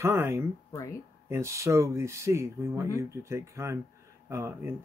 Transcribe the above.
Time, right, and sow these seeds. We want you to take time. And